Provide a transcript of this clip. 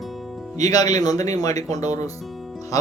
ಈಗಾಗಲೇ ನೋಂದಣಿ ಮಾಡಿಕೊಂಡವರು.